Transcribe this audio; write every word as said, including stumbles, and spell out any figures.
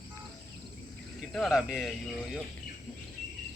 கிட்ட வாடா அப்படியே. ஐயோ ஐயோ.